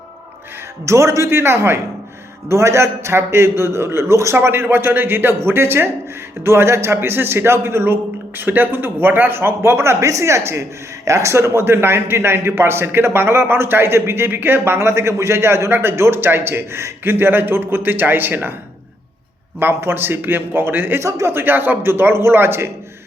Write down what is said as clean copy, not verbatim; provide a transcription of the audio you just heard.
জোট যদি না হয়, 2026 লোকসভা নির্বাচনে যেটা ঘটেছে 2026-এ, সেটাও কিন্তু সেটা কিন্তু ঘটার সম্ভাবনা বেশি আছে, 100-র মধ্যে 90%। কেন বাংলার মানুষ চাইছে বিজেপিকে বাংলা থেকে মুছে যাওয়ার জন্য একটা জোট চাইছে, কিন্তু এরা জোট করতে চাইছে না। বামফ্রন্ট, সিপিএম, কংগ্রেস, এসব যত যা সব দলগুলো আছে।